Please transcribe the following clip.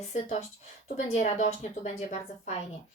Sytość. Tu będzie radośnie, tu będzie bardzo fajnie.